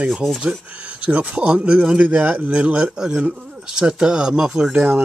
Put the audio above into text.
Thing holds it. So going to undo that and then set the muffler down.